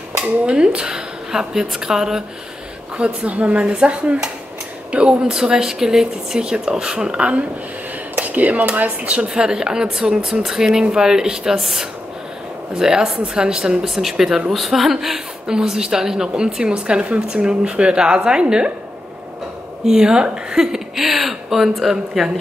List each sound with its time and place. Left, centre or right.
0.5 s a woman's voice: centre
3.0 s speech: right
5.3 s a woman's voice: centre
9.3 s a woman's voice: centre
19.9 s a woman's voice: centre